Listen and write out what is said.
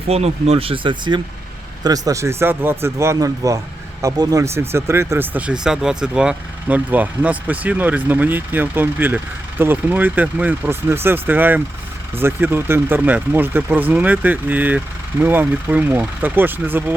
Телефону 067 360 22 02 або 073 360 22 02. У нас постійно різноманітні автомобілі. Телефонуйте, ми просто не все встигаємо закидувати в інтернет. Можете прозвонити, і ми вам відповімо. Також не забувайте.